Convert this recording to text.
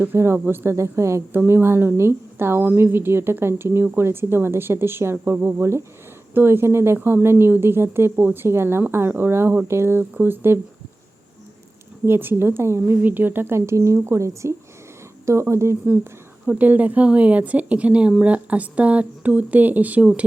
চোখের অবস্থা দেখো একদমই ভালো নেই, তাও আমি ভিডিওটা কন্টিনিউ করেছি তোমাদের সাথে শেয়ার করব বলে। তো এখানে দেখো আমরা নিউ দীঘাতে পৌঁছে গেলাম, আর ওরা হোটেল খুঁজতে গেছিলো, তাই আমি ভিডিওটা কন্টিনিউ করেছি। তো ওদের হোটেল দেখা হয়ে গেছে। এখানে আমরা আস্তা 2-তে এসে উঠে।